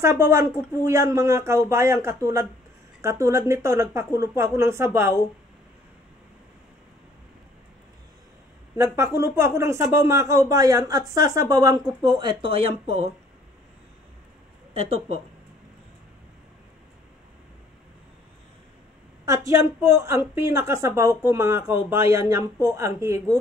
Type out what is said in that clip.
Sabawan ko po yan mga kaubayan, katulad nito, nagpakulo po ako ng sabaw. Nagpakulo po ako ng sabaw mga kaubayan at sasabawan ko po ito, ayan po. Ito po. At yan po ang pinakasabaw ko mga kaubayan, yan po ang higupin.